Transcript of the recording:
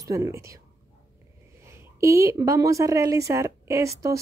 En medio. Y vamos a realizar estos